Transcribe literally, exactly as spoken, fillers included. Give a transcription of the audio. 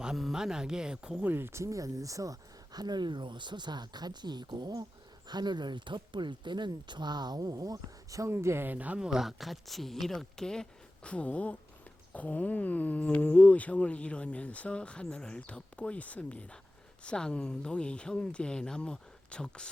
완만하게 곡을 지면서 하늘로 솟아 가지고 하늘을 덮을 때는 좌우 형제나무가 같이 이렇게 구 공의형을 이루면서 하늘을 덮고 있습니다. 쌍둥이 형제나무.